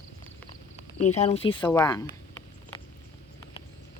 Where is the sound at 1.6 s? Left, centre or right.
Centre.